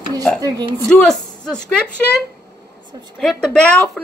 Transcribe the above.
Do a subscription. Hit the bell for